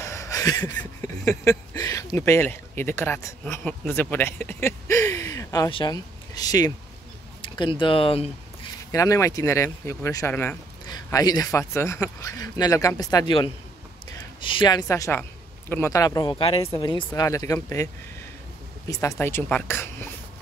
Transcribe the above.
Nu pe ele, e de cărat, nu se pune. Așa. Și când eram noi mai tinere, eu cu verișoara mea, aici de față, noi alergam pe stadion. Și am zis așa, următoarea provocare este să venim să alergăm pe pista asta aici în parc.